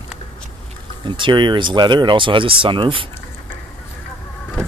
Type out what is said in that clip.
Interior is leather. It also has a sunroof.